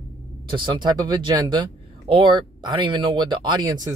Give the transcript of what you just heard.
To some type of agenda, or I don't even know what the audience is.